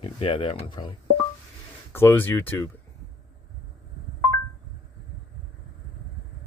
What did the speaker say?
Yeah, that one probably. Close YouTube.